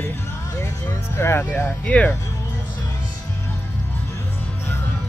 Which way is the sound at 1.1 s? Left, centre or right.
Left.